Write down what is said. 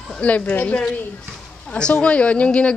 Library. Library. So ngayon, yung ginagawa